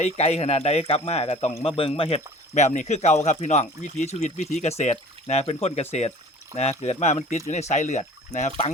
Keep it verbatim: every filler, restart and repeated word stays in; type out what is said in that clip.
ไกลขนาดใดกลับมาก็ต้องมาเบิงมาเฮ็ดแบบนี้คือเก่าครับพี่น้องวิถีชีวิตวิถีเกษตรนะเป็นคนเกษตรนะเกิดมามันติดอยู่ในสายเลือดนะฝัง